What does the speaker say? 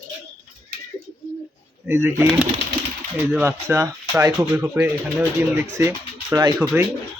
এই যে ডিম, এই যে বাচ্চা প্রায় খোপে খোপে, এখানেও ডিম দেখছি প্রায় খোপেই।